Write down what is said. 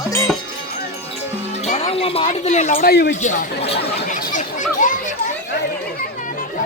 உங்க ஆட்டத்துல லவடாகி வைக்க.